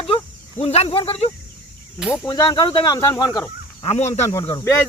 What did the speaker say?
પૂંજાને phone કરજો. હું પૂંજાન કરું, તમે અમથાને ફોન કરો. હા, હું અમથાને ફોન કરું. બે.